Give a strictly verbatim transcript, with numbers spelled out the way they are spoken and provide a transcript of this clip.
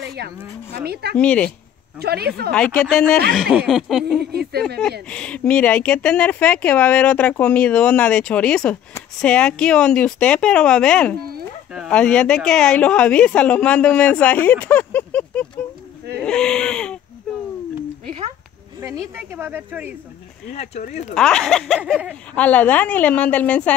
Le llamo. Mamita. Mire. Chorizo. Hay que tener. Y se me viene. Mire, hay que tener fe que va a haber otra comidona de chorizos. Sea aquí donde usted, pero va a haber. Así es de que ahí los avisa, los manda un mensajito. Hija, venite que va a haber chorizo. Hija, chorizo. Ah, a la Dani le manda el mensaje.